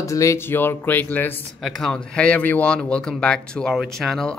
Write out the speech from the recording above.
Delete your Craigslist account. Hey everyone, welcome back to our channel.